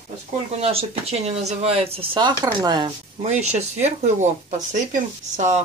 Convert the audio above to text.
Поскольку наше печенье называется сахарное, мы еще сверху его посыпем сахаром.